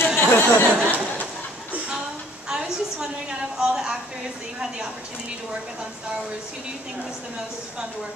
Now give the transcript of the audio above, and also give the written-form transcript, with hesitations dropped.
I was just wondering, out of all the actors that you had the opportunity to work with on Star Wars, who do you think was the most fun to work